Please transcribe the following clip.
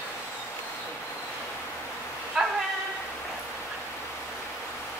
Around.